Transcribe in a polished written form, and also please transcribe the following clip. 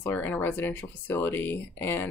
In a residential facility, and